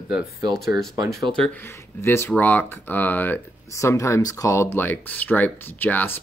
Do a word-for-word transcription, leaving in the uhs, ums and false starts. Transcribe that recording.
The filter, sponge filter. This rock, uh, sometimes called like striped jasper.